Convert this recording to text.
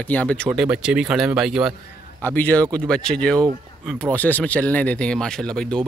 यहाँ पे छोटे बच्चे भी खड़े हैं भाई के पास। अभी जो है कुछ बच्चे जो है वो प्रोसेस में चलने देते हैं माशाल्लाह भाई। दो।